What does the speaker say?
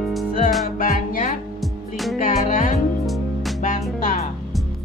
Sebanyak lingkaran bantal.